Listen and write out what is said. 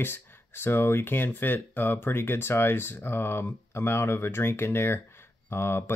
So you can fit a pretty good size amount of a drink in there. But